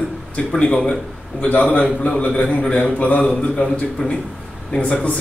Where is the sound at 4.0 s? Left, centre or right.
Centre.